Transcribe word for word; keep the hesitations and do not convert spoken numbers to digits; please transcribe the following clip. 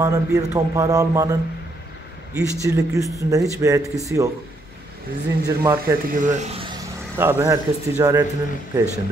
Bir ton para almanın işçilik üstünde hiçbir etkisi yok. Zincir marketi gibi tabi herkes ticaretinin peşinde.